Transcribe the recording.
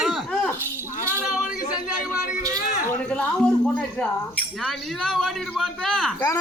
என்னடா உனக்கு சந்தேகமா இருக்குது? உனக்கெல்லாம் ஒரு பொண்டாட்டிடா. ஏன் நீ தான் ஓட்டிட்டு போற? வேணாம்.